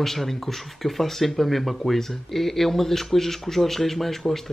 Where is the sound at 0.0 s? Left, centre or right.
Centre.